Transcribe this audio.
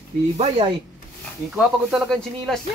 Tibay ay. Ikuha pa gud talaga an tsinilas niya.